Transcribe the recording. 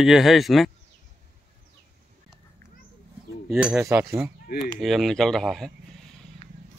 ये है इसमें, ये है साथियों, ये अब निकल रहा है।